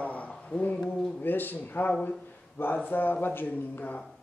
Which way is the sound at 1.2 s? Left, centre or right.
Left.